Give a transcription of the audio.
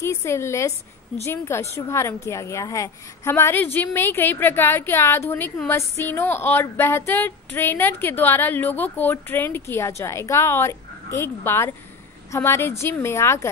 से less gym का शुभारंभ किया गया है। हमारे जिम में कई प्रकार के आधुनिक मशीनों और बेहतर ट्रेनर के द्वारा लोगों को ट्रेंड किया जाएगा और एक बार हमारे जिम में आकर।